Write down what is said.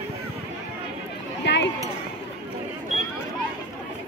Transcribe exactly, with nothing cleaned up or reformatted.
Dive.